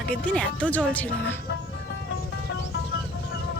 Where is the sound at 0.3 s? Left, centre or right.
Centre.